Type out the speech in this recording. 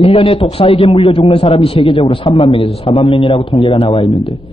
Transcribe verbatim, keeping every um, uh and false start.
일 년에 독사에게 물려 죽는 사람이 세계적으로 삼만 명에서 사만 명이라고 통계가 나와 있는데.